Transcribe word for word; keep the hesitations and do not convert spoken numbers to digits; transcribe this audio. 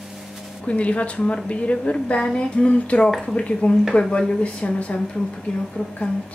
Quindi li faccio ammorbidire per bene, non troppo perché comunque voglio che siano sempre un pochino croccanti.